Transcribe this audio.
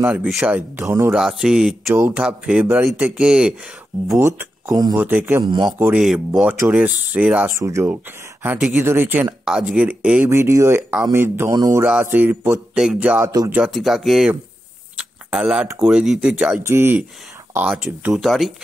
বিষয় ধনু রাশি 4 ফেব্রুয়ারি থেকে বুধ কুম্ভ থেকে মকরে বছরের সেরা সুযোগ। হ্যাঁ, ঠিকই ধরেছেন। আজকের এই ভিডিওয় আমি ধনু রাশির প্রত্যেক জাতক জাতিকাকে অ্যালার্ট করে দিতে চাইছি। আজ 2 তারিখ।